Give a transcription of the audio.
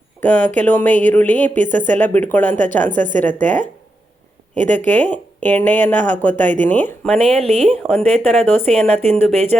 ಕೆಲವೊಮ್ಮೆ ಈರುಳ್ಳಿ ಪೀಸಸ್ ಎಲ್ಲ ಬಿಡ್ಕೊಳ್ಳೋಂಥ ಚಾನ್ಸಸ್ ಇರುತ್ತೆ. ಇದಕ್ಕೆ ಎಣ್ಣೆಯನ್ನು ಹಾಕೋತಾ ಇದ್ದೀನಿ. ಮನೆಯಲ್ಲಿ ಒಂದೇ ಥರ ದೋಸೆಯನ್ನು ತಿಂದು ಬೇಜಾರು.